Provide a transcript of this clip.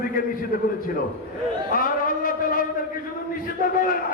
নিষিদ্ধ করেছিল। আর আল্লাহ তাআলা আমাদেরকে শুধু নিষিদ্ধ করে।